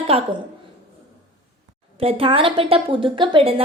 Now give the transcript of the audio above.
കണക്കാക്കുന്നു. പ്രധാനപ്പെട്ട പുതുക്കപ്പെടുന്ന.